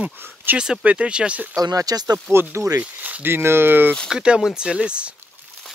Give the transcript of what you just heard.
Ce se petrece în această pădure? Din câte am înțeles.